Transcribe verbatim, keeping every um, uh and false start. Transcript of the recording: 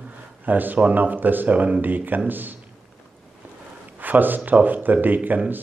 As one of the seven deacons, first of the deacons.